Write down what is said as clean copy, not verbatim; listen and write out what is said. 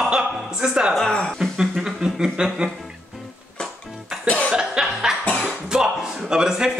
Was ist das? Boah, aber das Heft.